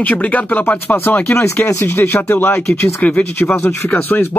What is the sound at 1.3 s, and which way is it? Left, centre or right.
Speech, left.